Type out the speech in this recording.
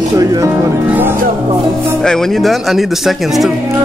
Show you that's funny. Hey, when you're done, I need the seconds too.